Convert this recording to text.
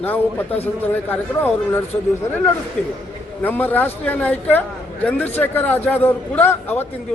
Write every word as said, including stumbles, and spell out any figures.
ನಾವು ಪಥಸಂಚಲನೆ ಕಾರ್ಯಕ್ರಮ ಅವರು ನಡೆಸೋ ದಿವಸನೇ ನಡೆಸ್ತೀವಿ. ನಮ್ಮ ರಾಷ್ಟ್ರೀಯ ನಾಯಕ ಚಂದ್ರಶೇಖರ್ ಆಜಾದ್ ಅವರು ಕೂಡ ಅವತ್ತಿನ ದಿವಸ.